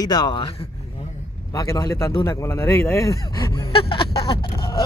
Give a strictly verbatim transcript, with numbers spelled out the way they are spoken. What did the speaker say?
Va. Va que no sale tan duna como la Nereida, ¿eh?